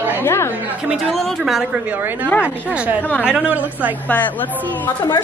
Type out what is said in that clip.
Yeah. Can we do a little dramatic reveal right now? Yeah, sure. Come on. I don't know what it looks like, but let's see.